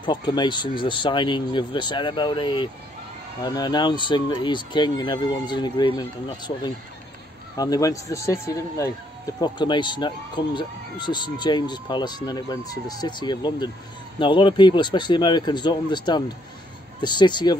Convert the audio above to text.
Proclamations, the signing of the ceremony, and announcing that he's king and everyone's in agreement and that sort of thing. And they went to the city, didn't they? The proclamation that comes to St James's Palace, and then it went to the City of London. Now, a lot of people, especially Americans, don't understand the City of